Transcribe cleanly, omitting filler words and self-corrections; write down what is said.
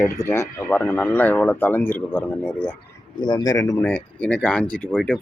எடுத்துட்டேன். பாருங்கள், நல்லா எவ்வளோ தழைஞ்சிருக்கு பாருங்கள் நிறையா. இதில் வந்து 2-3 எனக்கு ஆஞ்சிட்டு போயிட்டு.